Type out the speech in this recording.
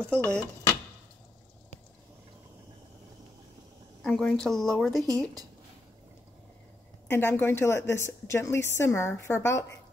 With a lid. I'm going to lower the heat and I'm going to let this gently simmer for about